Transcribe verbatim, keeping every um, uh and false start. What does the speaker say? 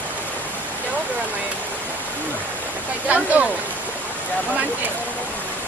Jauh bermain. Ikan tu. Memancing.